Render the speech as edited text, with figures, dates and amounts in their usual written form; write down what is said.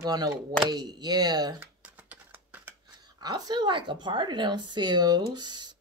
Gonna wait. Yeah. I feel like a part of them feels.